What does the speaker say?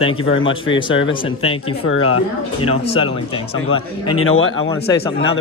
Thank you very much for your service, and thank you for, you know, settling things. I'm glad. And you know what? I want to say something now.